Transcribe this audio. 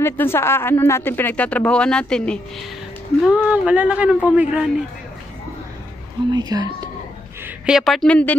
Dun sa ano natin, pinagtatrabahuan natin eh. No, malalaki ng pomegranate. Oh my God. Hey, apartment din.